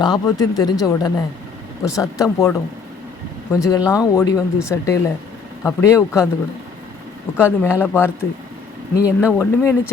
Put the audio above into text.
ஆபத்துன்னு தெரிஞ்ச உடனே ஒரு சத்தம் போடும். குஞ்சுகள்லாம் ஓடி வந்து சட்டையில் அப்படியே உட்காந்துக்கிடும். உட்காந்து மேலே பார்த்து, நீ என்ன ஒன்றுமே.